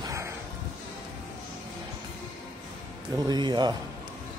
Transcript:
Billy.